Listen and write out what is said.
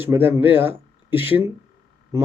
Geçmeden veya işin.